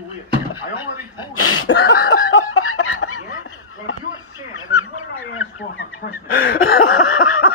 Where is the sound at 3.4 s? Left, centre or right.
Left.